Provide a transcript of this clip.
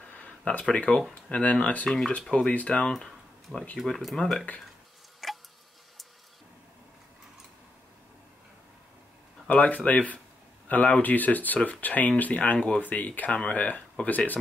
That's pretty cool. And then I assume you just pull these down like you would with the Mavic. I like that they've allowed you to sort of change the angle of the camera here. Obviously it's a